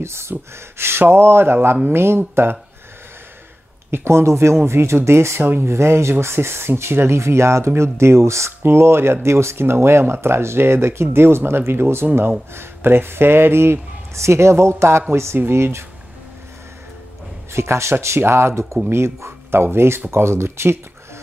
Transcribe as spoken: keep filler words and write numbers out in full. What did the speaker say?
Isso, chora, lamenta. E quando vê um vídeo desse, ao invés de você se sentir aliviado, meu Deus, glória a Deus que não é uma tragédia, que Deus maravilhoso, não. Prefere se revoltar com esse vídeo, ficar chateado comigo, talvez por causa do título.